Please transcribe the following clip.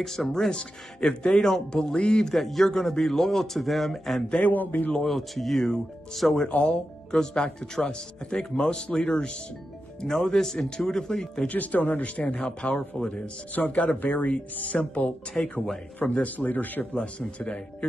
Some risks if they don't believe that you're going to be loyal to them and they won't be loyal to you. So it all goes back to trust. I think most leaders know this intuitively. They just don't understand how powerful it is. So I've got a very simple takeaway from this leadership lesson today.